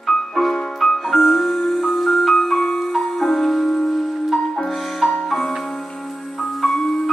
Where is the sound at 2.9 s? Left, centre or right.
Centre.